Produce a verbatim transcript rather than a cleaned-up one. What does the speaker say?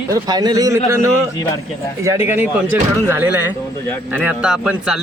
तर फायनली मित्रांनो, या ठिकाणी पंक्चर काढून झालेलं आहे आणि आता आपण चालले.